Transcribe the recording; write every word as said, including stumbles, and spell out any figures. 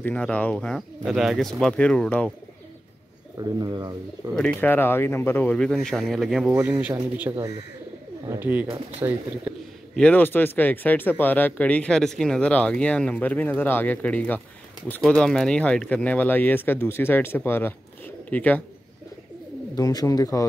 ना रहा हो है रह के सुबह फिर उड़ा हो। कड़ी नजर आ गई। कड़ी खैर आ गई, नंबर और भी तो निशानियाँ लगी हैं, वो वाली निशानी पीछे कर लो। हाँ ठीक है, सही तरीके। ये दोस्तों इसका एक साइड से पा रहा है, कड़ी खैर इसकी नज़र आ गई है, नंबर भी नज़र आ गया कड़ी का, उसको तो अब मैं नहीं हाइड करने वाला। ये इसका दूसरी साइड से पा रहा, ठीक है। दुम शुम दिखाओ।